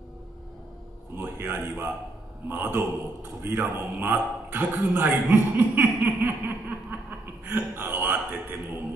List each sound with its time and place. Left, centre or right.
1.1 s a man's voice: right